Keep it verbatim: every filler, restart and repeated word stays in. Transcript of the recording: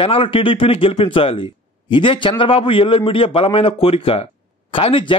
జనాలు టీడీపీని గెలిపించాలి. ఇదే చంద్రబాబు ఎల్లో మీడియా బలమైన కోరిక. కానీ.